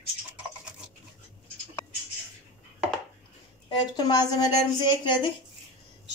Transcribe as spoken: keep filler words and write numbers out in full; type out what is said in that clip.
Evet, bütün malzemelerimizi ekledik.